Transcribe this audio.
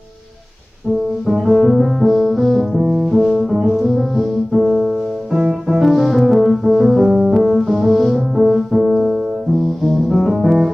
(no speech)